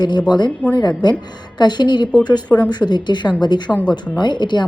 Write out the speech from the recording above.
জানিয়ে বলেন, মনে রাখবেন, কাশিয়ানী রিপোর্টার্স ফোরাম শুধু একটি সাংবাদিক সংগঠন নয়, এটি।